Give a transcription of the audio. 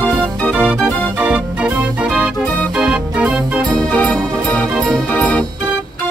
(no speech)